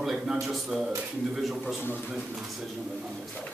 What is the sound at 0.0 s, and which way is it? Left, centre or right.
A man's voice, centre.